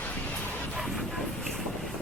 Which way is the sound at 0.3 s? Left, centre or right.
Left.